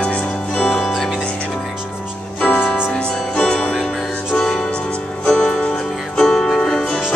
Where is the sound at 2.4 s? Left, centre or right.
Left.